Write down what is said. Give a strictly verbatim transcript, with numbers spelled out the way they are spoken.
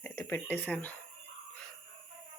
అయితే పెట్టేశాను.